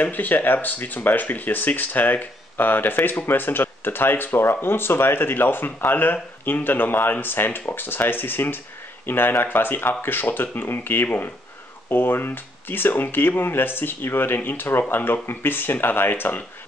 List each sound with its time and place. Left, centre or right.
0.0 s speech: left